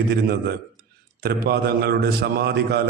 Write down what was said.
ചെയ്തിരുന്നത്. തൃപ്പാദങ്ങളുടെ സമാധികാല.